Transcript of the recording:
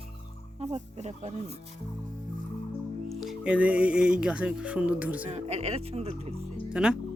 আবাদ করে পারেনি। এই যে এই গাছে সুন্দর ধরছে। হ্যাঁ, এটা সুন্দর ধরছে। তাই না?